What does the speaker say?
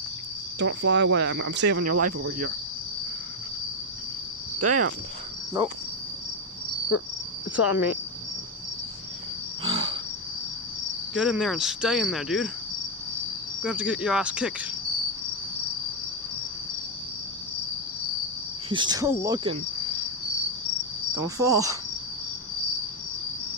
Don't fly away. I'm saving your life over here. Damn. Nope. It's on me. Get in there and stay in there, dude. You have to get your ass kicked. He's still looking. Don't fall.